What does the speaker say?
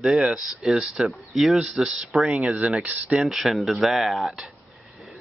This is to use the spring as an extension to that.